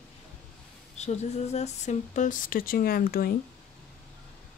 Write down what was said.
So this is a simple stitching I am doing.